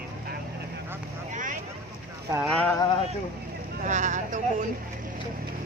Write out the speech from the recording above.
สาธุ สาธุบุญ